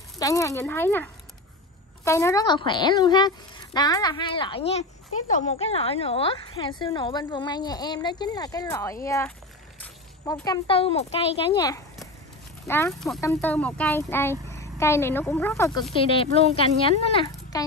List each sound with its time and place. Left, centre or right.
0.2 s a woman's voice: centre